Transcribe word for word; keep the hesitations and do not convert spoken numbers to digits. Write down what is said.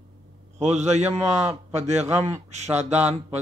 خو زه یمه په دې غم ښادان په.